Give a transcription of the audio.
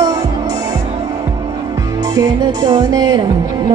Que no tonera.